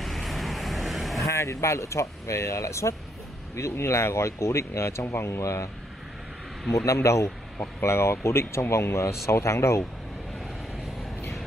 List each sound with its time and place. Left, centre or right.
0.0 s vehicle: centre
1.2 s speech: left
3.5 s speech: left
6.9 s speech: left
7.8 s speech: left